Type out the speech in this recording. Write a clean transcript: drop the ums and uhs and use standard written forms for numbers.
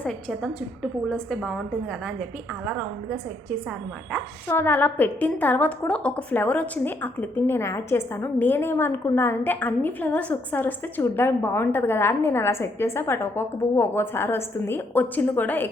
Set చేద్దాం, చుట్టూ పూలు వస్తే బాగుంటుంది కదా అని చెప్పి అలా రౌండ్గా సెట్ చేశాను అనమాట. సో అది అలా పెట్టిన తర్వాత కూడా ఒక ఫ్లవర్ వచ్చింది. ఆ క్లిప్పింగ్ నేను యాడ్ చేస్తాను. నేనేమనుకున్నానంటే అన్ని ఫ్లవర్స్ ఒకసారి వస్తే చూడడానికి బాగుంటుంది కదా అని నేను అలా సెట్ చేసాను. బట్ ఒక్కొక్క పువ్వు ఒక్కొక్కసారి వస్తుంది. వచ్చింది కూడా.